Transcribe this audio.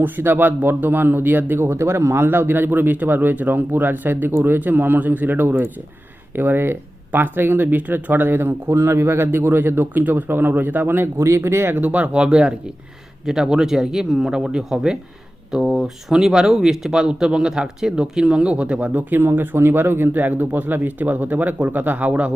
মুর্শিদাবাদ, বর্ধমান, নদিয়ার দিকেও হতে পারে। মালদা ও দিনাজপুরে বৃষ্টিপাত রয়েছে, রংপুর, রাজশাহীর দিকেও রয়েছে, ময়মনসিংহ, সিলেটেও রয়েছে। এবারে 5 তারিখে কিন্তু বৃষ্টিটা 6টা দিকে দেখুন খুলনা বিভাগের দিকেও রয়েছে, দক্ষিণ 24 পরগনাও রয়েছে। তার মানে ঘুরিয়ে ফিরিয়ে এক দুবার হবে আর কি, যেটা বলেছি আর কি, মোটামুটি হবে। তো শনিবারেও বৃষ্টিপাত উত্তরবঙ্গে থাকছে, দক্ষিণবঙ্গেও হতে পারে। দক্ষিণবঙ্গে শনিবারেও কিন্তু এক দু পশলা বৃষ্টিপাত হতে পারে, কলকাতা, হাওড়া।